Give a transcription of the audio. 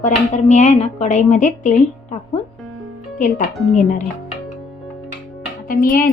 पर्यंत मी आहे ना कढईमध्ये तेल टाकून घेणार आहे. आता मी आहे.